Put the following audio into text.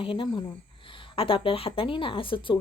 आहे ना म्हणून. आता आपल्याला हाताने ना असं चोळून.